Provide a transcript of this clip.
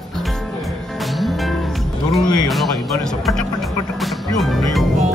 노르웨이 연어가 입안에서 팔짝팔짝팔짝팔짝 뛰어노네요.